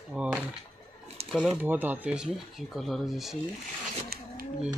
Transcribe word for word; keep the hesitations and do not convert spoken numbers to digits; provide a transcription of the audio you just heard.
और कलर बहुत आते हैं इसमें। ये कलर है जैसे ये ये।